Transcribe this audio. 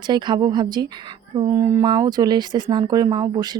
চাই খাবো ভাবছি। তো মাও চলে এসছে স্নান করে, মাও বসে।